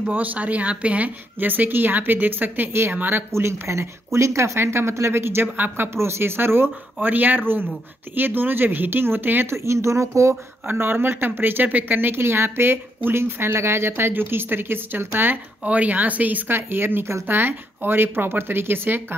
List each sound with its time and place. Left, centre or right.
0.1 s speech: right
10.7 s speech: right